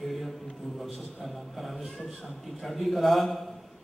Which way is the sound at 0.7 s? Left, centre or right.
Centre.